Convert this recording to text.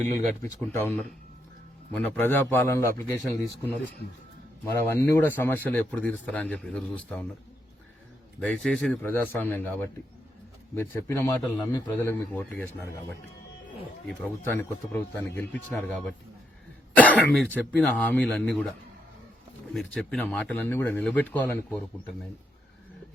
బిల్లులు కట్టించుకుంటా ఉన్నారు. మొన్న ప్రజాపాలనలో అప్లికేషన్లు తీసుకున్నారు. మరి అవన్నీ కూడా సమస్యలు ఎప్పుడు తీరుస్తారా అని చెప్పి ఎదురు చూస్తూ ఉన్నారు. దయచేసి ఇది ప్రజాస్వామ్యం కాబట్టి, మీరు చెప్పిన మాటలు నమ్మి ప్రజలకు మీకు ఓట్లు వేసినారు కాబట్టి, ఈ ప్రభుత్వాన్ని, కొత్త ప్రభుత్వాన్ని గెలిపించినారు కాబట్టి, మీరు చెప్పిన హామీలన్నీ కూడా, మీరు చెప్పిన మాటలన్నీ కూడా నిలబెట్టుకోవాలని కోరుకుంటున్నాను నేను.